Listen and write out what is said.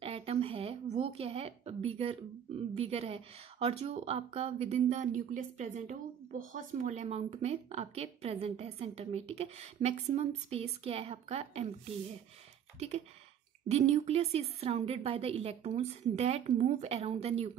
Atom है वो क्या है, बिगर है, और जो आपका with in the nucleus present है वो बहुत स्मॉल अमाउंट में आपके प्रेजेंट है सेंटर में, ठीक है। मैक्सिमम स्पेस क्या है आपका, एम्प्टी है, ठीक है। The nucleus is surrounded by the electrons that move around the nucleus.